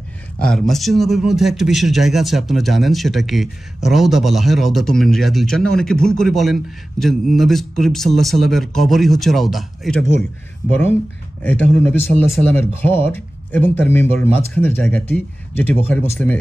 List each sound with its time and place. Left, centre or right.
0.4 s a man's voice: centre